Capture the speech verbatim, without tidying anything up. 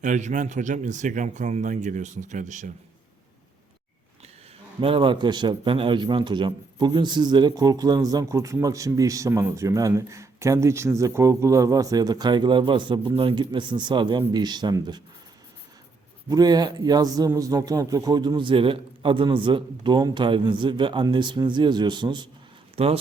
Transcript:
Ercüment Hocam Instagram kanalından geliyorsunuz kardeşlerim. Merhaba arkadaşlar, ben Ercüment Hocam. Bugün sizlere korkularınızdan kurtulmak için bir işlem anlatıyorum. Yani kendi içinizde korkular varsa ya da kaygılar varsa bunların gitmesini sağlayan bir işlemdir. Buraya yazdığımız nokta nokta koyduğumuz yere adınızı, doğum tarihinizi ve anne isminizi yazıyorsunuz. Daha